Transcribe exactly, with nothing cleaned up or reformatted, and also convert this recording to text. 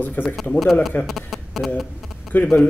Ezeket a modelleket. Körülbelül.